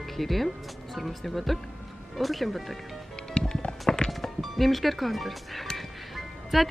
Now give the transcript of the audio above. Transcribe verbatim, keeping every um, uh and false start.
Крем, сормуусны будаг, уруулын будаг. Нэмэлтээр контур. За.